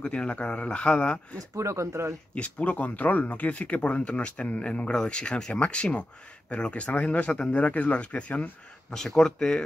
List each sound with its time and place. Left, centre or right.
0.0 s speech: centre
1.5 s speech: right
2.3 s speech: centre
8.9 s speech: centre